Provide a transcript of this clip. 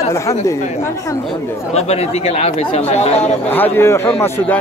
الحمد لله. الحمد لله. ربنا يديك العافية ان شاء الله. هذه حرمه سودانيه.